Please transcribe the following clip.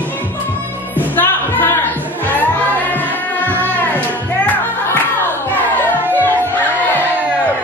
Stop her.